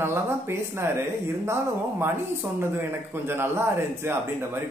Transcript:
நல்லா தான் பேசினாரு, இருந்தாலும் மணி சொன்னது எனக்கு கொஞ்சம் நல்லா இருந்துச்சு அப்படின்ற மாதிரி.